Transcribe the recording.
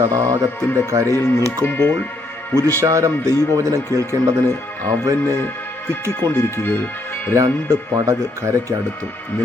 തടാകത്തിന്റെ കരയിൽ നിൽക്കുമ്പോൾ പുരുഷാരം ദൈവവചനം കേൾക്കേണ്ടതിന് അവനെ തിക്കിക്കൊണ്ടിരിക്കുകയിൽ രണ്ട് പടക് കരയ്ക്കടുത്തു.